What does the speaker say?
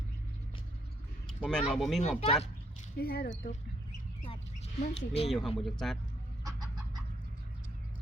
บ่แม่นว่าบ่มีงบจัด ไม่ใช่รถตุก เมืองสี มีอยู่หั้งบ่อยากจัด